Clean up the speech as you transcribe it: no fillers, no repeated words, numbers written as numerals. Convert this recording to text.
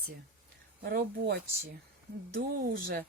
Робочі, дуже.